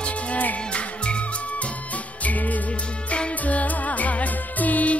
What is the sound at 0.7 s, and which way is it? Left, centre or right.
Music, left.